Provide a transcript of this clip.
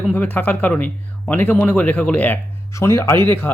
এরকমভাবে থাকার কারণে অনেকে মনে করে রেখাগুলো এক। শনির আড়ি রেখা।